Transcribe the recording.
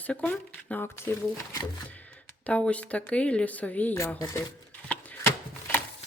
На акції був. Та ось такі лісові ягоди.